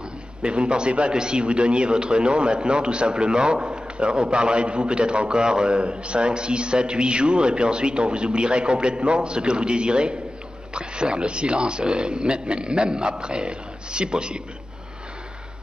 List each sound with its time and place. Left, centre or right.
0.4 s a man's voice: right
1.1 s a man's voice: right
3.7 s a sound: right
4.2 s a man's voice: right
5.8 s a man's voice: right